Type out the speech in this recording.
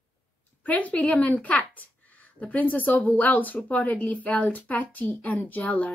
Prince William and Kate, the Princess of Wales, reportedly felt petty and jealous.